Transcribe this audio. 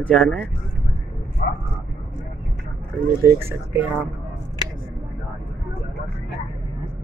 जाना है। तो ये देख सकते हैं आप।